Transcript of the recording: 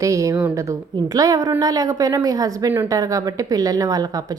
ఏమీ ఉండదు. ఇంట్లో ఎవరున్నా లేకపోయినా మీ హస్బెండ్ ఉంటారు కాబట్టి పిల్లల్ని వాళ్ళకి.